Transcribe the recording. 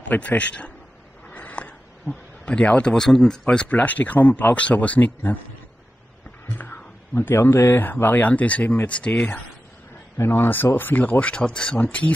Abriebfest. Bei den Autos, was unten alles Plastik haben, brauchst du sowas nicht. Ne? Und die andere Variante ist eben jetzt die, wenn einer so viel Rost hat, so einen